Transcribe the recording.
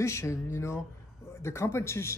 You know, the competition.